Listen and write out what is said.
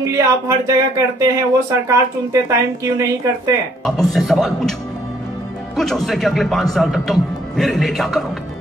उंगली आप हर जगह करते हैं, वो सरकार चुनते टाइम क्यों नहीं करते हैं? आप उससे सवाल पूछो, कुछ उससे कि अगले 5 साल तक तुम मेरे लिए क्या करोगे?